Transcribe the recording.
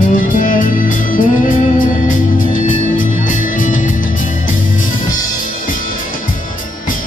November.